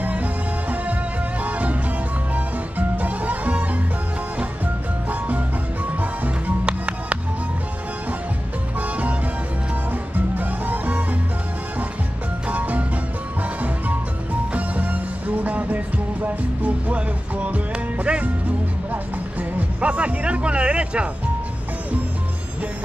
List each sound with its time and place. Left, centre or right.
0.0 s music: right
3.0 s music: right
5.9 s music: right
6.6 s music: right
10.1 s music: right
12.4 s music: right
14.5 s music: right
19.8 s music: right